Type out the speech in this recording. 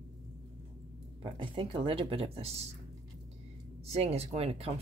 But I think a little bit of this zing is going to come